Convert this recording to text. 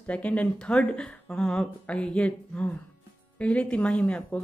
Second and third ये पहली तिमाही में आपको।